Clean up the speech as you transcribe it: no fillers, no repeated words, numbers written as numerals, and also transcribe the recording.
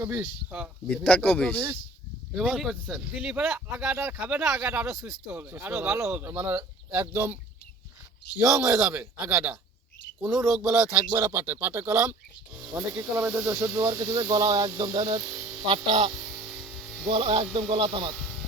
বিষ। হ্যাঁ। বিত্তাকো বিষ। ব্যবহার করতেছেন। দিলি পরে আগাটা আর খাবে না, আগাটা আরো সুস্থ হবে, আরো ভালো হবে। মানে একদম ইয়ং হয়ে যাবে আগাটা, কোনো রোগ বেলায় থাকবে না। পাটে পাটে কলাম অনেকে কলাম এদের ওষুধ ব্যবহার করতেছে, গলা একদম ধানের পাটা গলা একদম গলা তামাক।